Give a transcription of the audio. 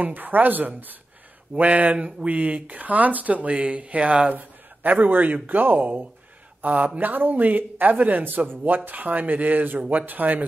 Present when we constantly have, everywhere you go, not only evidence of what time it is or what time